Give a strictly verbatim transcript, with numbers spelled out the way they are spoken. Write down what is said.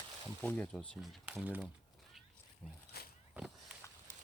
참 보기가 좋습니다. 풍유농. 예.